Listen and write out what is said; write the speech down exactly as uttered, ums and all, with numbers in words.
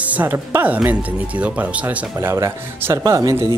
Zarpadamente nítido, para usar esa palabra, zarpadamente nítido.